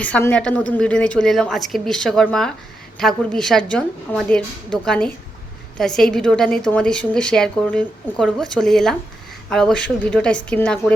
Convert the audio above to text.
সামনে একটা নতুন ভিডিও নিয়ে চলে এলাম। আজকে বিশ্বকর্মা ঠাকুর বিসর্জন আমাদের দোকানে, তাই সেই ভিডিওটা নিয়ে তোমাদের সঙ্গে শেয়ার করব, চলে এলাম। আর অবশ্যই ভিডিওটা স্কিপ না করে।